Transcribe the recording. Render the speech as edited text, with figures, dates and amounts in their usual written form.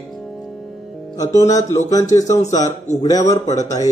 अतोनात लोकांचे संसार उघड्यावर पडत आहे.